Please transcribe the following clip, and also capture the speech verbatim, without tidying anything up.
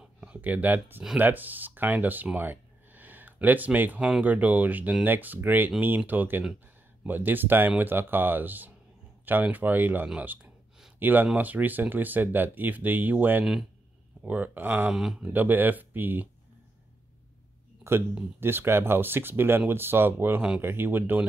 Okay, that, that's kind of smart. Let's make HungerDoge the next great meme token, but this time with a cause. Challenge for Elon Musk. Elon Musk recently said that if the U N or um, W F P could describe how six billion would solve world hunger, he would donate.